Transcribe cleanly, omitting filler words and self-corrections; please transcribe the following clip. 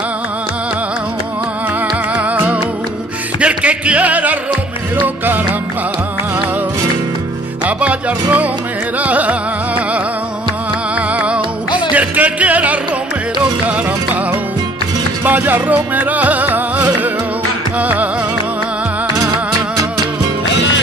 Y el que quiera romero, caramba, a vaya romera. Y el que quiera romero, caramba, vaya romera.